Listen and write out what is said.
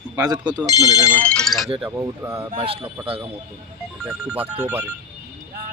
Budget কত আপনাদের এবার? বাজেট অ্যাবাউট 22 লক্ষ টাকা মতো, এটা একটু বাড়তেও পারে।